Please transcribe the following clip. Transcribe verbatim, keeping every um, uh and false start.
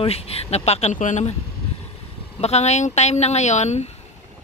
Sorry, napakan ko na naman. Baka ngayong time na ngayon,